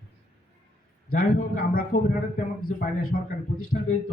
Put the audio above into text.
যাই হোক, আমরা কবিরহাটের তেমন কিছু পাই না, সরকারি প্রতিষ্ঠান ব্যতীত।